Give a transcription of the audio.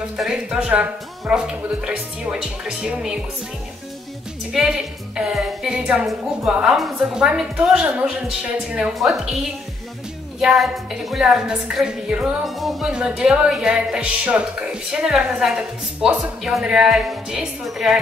Во-вторых, тоже бровки будут расти очень красивыми и густыми. Теперь перейдем к губам. За губами тоже нужен тщательный уход, и я регулярно скрабирую губы, но делаю я это щеткой. Все, наверное, знают этот способ, и он реально действует, реально.